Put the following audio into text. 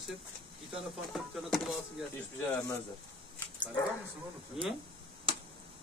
Bir tane Fanta, bir tane kola alsın gelsin. Hiçbir şey vermezler. Taliban mısın oğlum sen? Niye?